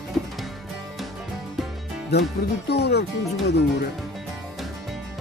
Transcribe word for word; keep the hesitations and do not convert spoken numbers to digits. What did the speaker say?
Dal produttore al consumatore.